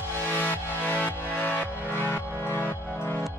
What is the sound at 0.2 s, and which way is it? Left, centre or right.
Music, left.